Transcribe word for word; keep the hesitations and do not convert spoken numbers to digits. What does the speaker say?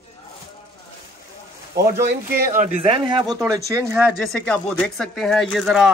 और जो इनके डिज़ाइन है वो थोड़े चेंज है, जैसे कि आप वो देख सकते हैं ये ज़रा।